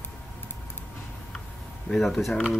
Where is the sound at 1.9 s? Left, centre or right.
Centre.